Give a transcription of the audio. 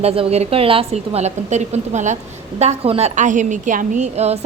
अंदाज वगैरे कळला असेल तुम्हाला, पण तरी पण तुम्हाला दाखवणार आहे मी की आम्ही.